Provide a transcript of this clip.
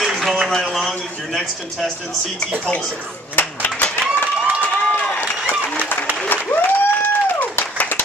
Things rolling right along. Your next contestant, C.T. Polson.